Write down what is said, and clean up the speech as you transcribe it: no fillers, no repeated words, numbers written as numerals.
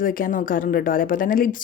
വെക്കാൻ നോക്കാറുണ്ട് കേട്ടോ. അതേപോലെ തന്നെ.